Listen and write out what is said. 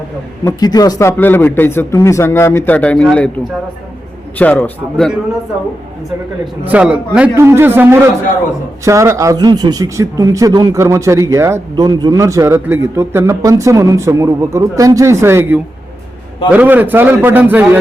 मग किती वाजता आपल्याला भेटायचं तुम्ही सांगा, आम्ही त्या टायमिंगला येतो. 4 वाजता. 4 वाजता. आपण फिरूनच जाऊ आणि सगळं कलेक्शन. चालेल. नाही, तुमच्या समोरच चार अजून सुशिक्षित तुमचे दोन कर्मचारी घ्या, दोन जुन्नर शहरातले घेतो, त्यांना पंच म्हणून समोर उभं करू, त्यांच्याही सह्या घेऊ. बरोबर आहे, चालेल पठाण साहेब.